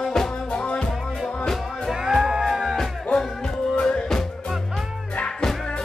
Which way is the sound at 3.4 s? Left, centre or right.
Centre.